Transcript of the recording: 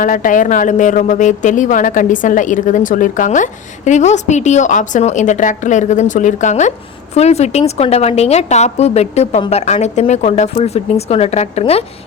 டயர்னாலுமே ரொம்பவே தெளிவான கண்டிஷனில் இருக்குதுன்னு சொல்லியிருக்காங்க. ரிவர்ஸ் பிடிஓ ஆப்ஷனும் இந்த டிராக்டரில் இருக்குதுன்னு சொல்லியிருக்காங்க. ஃபுல் ஃபிட்டிங்ஸ் கொண்ட வண்டிங்க. Top, bed, bumper அனைத்துமே கொண்ட ஃபுல் ஃபிட்டிங்ஸ் கொண்ட டிராக்டருங்க.